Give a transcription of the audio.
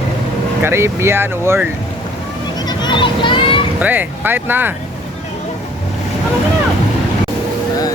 Caribbean World. Pre, kahit na.